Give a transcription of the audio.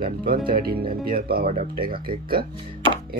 ගන්න පුළුවන් 13 ampere power adapter එකක් එක්ක.